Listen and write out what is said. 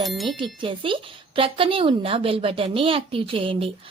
Click చేసి ప్రక్కనే ఉన్న బెల్ బటన్ని యాక్టివ్ చేయండి.